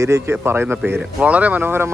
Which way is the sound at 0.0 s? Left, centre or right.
Centre.